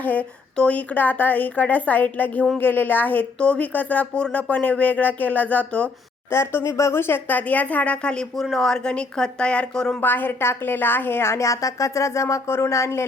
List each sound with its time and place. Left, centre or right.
0.0 s a woman's voice: centre
6.3 s a woman's voice: left; by 10.0 s centre
10.0 s a woman's voice: left